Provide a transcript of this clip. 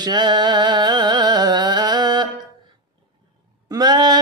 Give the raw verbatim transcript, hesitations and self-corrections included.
يشاء. ما.